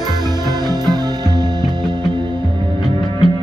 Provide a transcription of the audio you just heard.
(no speech)